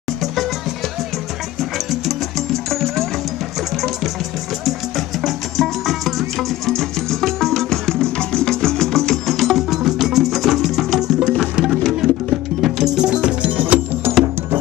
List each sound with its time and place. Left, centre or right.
1.6 s music: centre
4.6 s music: centre; by 13.7 s right
14.0 s music: right